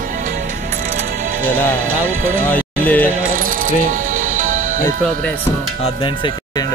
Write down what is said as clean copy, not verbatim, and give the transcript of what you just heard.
ಎಲ್ಲ. ನಾವು ಕೊಡು. ಇಲ್ಲಿ. Progress. 18 second.